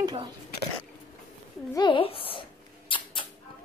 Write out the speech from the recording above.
This.